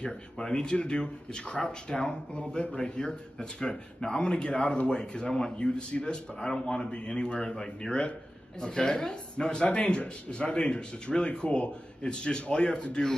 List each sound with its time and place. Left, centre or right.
0.0 s a man's voice: left